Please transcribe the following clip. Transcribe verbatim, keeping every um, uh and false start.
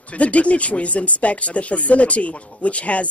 The dignitaries inspect the facility, which has